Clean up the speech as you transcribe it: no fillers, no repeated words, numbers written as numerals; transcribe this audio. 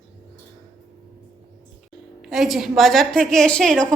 এই যে বাজার থেকে এসে এরকম।